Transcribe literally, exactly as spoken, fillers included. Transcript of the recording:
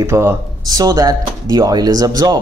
Paper so that the oil is absorbed.